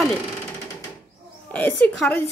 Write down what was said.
ऐसी खारा।